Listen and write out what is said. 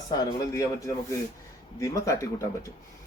സാധനങ്ങളും എന്ത് ചെയ്യാൻ പറ്റും? നമുക്ക് ഇതിമ കാട്ടിക്കൂട്ടാൻ പറ്റും.